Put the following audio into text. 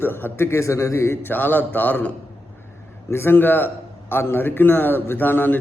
హత్య కేసు అనేది చాలా దారుణం. నిజంగా ఆ నరికిన విధానాన్ని.